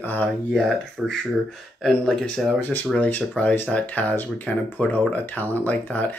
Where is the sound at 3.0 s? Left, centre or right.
Left.